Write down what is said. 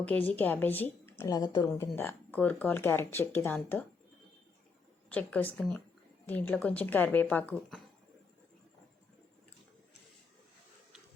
KG cabbage ఇలాగ తురుము కింద కోరుకోవాలి. క్యారెట్ చెక్కి దాంతో చెక్కేసుకుని దీంట్లో కొంచెం కరివేపాకు,